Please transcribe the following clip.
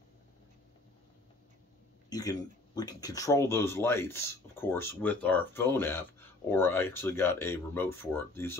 We can control those lights, of course, with our phone app, or I actually got a remote for it. These